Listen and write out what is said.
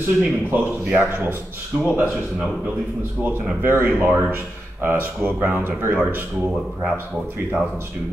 This isn't even close to the actual school. That's just an outbuilding from the school. It's in a very large school grounds, a very large school of perhaps about 3,000 students.